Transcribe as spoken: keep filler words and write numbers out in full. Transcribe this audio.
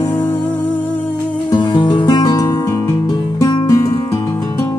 (no speech)